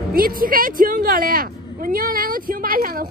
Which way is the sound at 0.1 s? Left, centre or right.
Right.